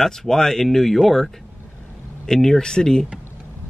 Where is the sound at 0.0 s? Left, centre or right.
Centre.